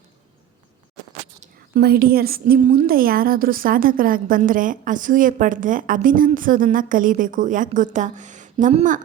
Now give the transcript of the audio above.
ಮೈ dears, ನಿಮ್ಮ ಮುಂದೆ ಯಾರಾದರೂ ಸಾಧಕರಾಗಿ ಬಂದರೆ ಅಸೂಯೆ ಪಡದೆ ಅಭಿನಂದಿಸೋದನ್ನು ಕಲಿಬೇಕು. ಯಾಕೆ ಗೊತ್ತಾ? ನಮ್ಮ